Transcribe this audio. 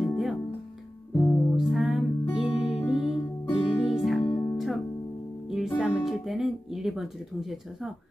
인데요. 5, 3, 1, 2, 1, 2, 3. 처음 1, 3을 칠 때는 1, 2번 줄을 동시에 쳐서.